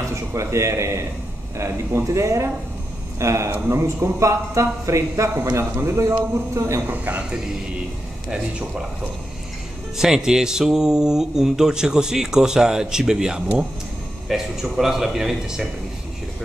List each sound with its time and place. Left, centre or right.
0.1 s a man's voice: right
5.6 s a man's voice: right
6.9 s speech: right
9.9 s speech: centre